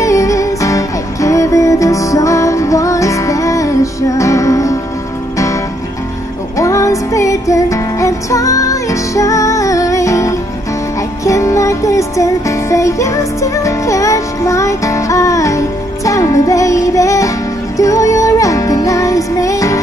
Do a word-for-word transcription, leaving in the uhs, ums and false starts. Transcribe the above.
I give it to someone special. Once bitten and twice shy. I keep my distance, but you still catch my eye. Tell me, baby, do you recognize me?